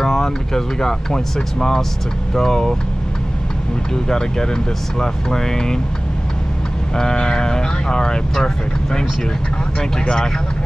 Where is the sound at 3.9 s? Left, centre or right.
Centre.